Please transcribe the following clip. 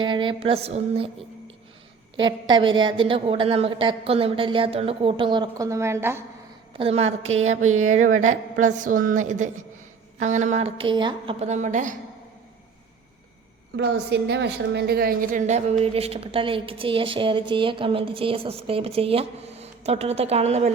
7 + 1 8 വരിക. അതിന്റെ കൂടെ നമുക്ക് ടക്കൊന്നും ഇവിടെ ഇല്ലാത്തതുകൊണ്ട് കൂട്ടും കുറക്കൊന്നും വേണ്ട. അപ്പോൾ അത് മാർക്ക് ചെയ്യുക. അപ്പോൾ 7 ഇവിടെ + 1 ഇത് അങ്ങനെ മാർക്ക് ചെയ്യുക. അപ്പോൾ നമ്മുടെ ബ്ലൗസിന്റെ മെഷർമെൻറ്റ് കഴിഞ്ഞിട്ടുണ്ട്. അപ്പോൾ വീഡിയോ ഇഷ്ടപ്പെട്ടാൽ ലൈക്ക് ചെയ്യുക, ഷെയർ ചെയ്യുക, കമൻറ്റ് ചെയ്യുക, സബ്സ്ക്രൈബ് ചെയ്യുക. തൊട്ടടുത്ത് കാണുന്ന ബെൽ.